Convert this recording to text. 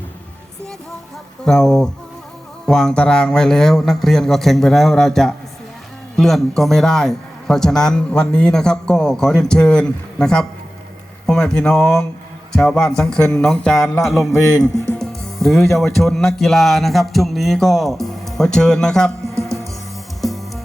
เรา วางตารางไว้แล้ว นักเรียนก็แข่งไปแล้ว เราจะ เลื่อนก็ไม่ได้ เพราะฉะนั้นวันนี้นะครับก็ขอเรียนเชิญนะครับ พ่อแม่พี่น้อง ชาวบ้านสังเคินน้องจานละลมเวง หรือเยาวชนนักกีฬานะครับ ช่วงนี้ก็ขอเชิญนะครับ